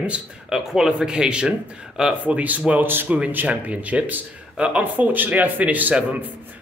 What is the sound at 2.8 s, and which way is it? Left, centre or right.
Speech, right.